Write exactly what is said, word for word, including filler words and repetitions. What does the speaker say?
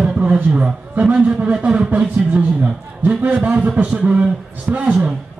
Poprowadziła Komendzie Powiatowej Policji w Brzezinach. Dziękuję bardzo poszczególnym strażom.